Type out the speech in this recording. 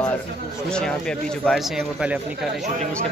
और कुछ यहाँ पे अभी जो बाहर से हैं वो पहले अपनी कर रहे हैं शूटिंग, उसके।